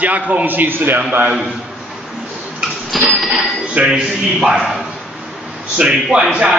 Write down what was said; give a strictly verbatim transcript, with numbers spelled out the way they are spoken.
加空隙是两百五，水是一百，水灌下。